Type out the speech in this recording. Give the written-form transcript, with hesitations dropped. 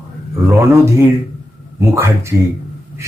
Randhir Mukherjee.